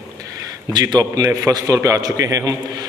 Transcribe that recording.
जी तो अपने first floor पे आ चुके हैं हम।